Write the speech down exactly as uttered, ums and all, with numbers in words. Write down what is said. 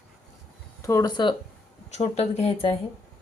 थोडंसं छोटंच घ्यायचं आहे.